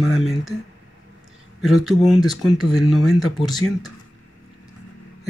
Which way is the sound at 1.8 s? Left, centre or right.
Centre.